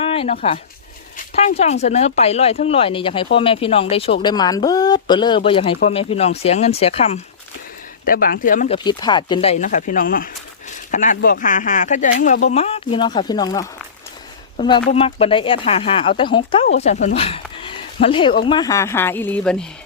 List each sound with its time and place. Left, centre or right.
0.0 s speech: centre